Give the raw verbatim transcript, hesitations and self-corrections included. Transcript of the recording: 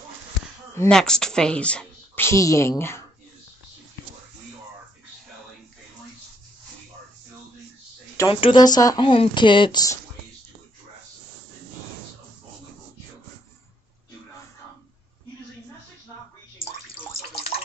Next phase, peeing. Don't do this at home, kids.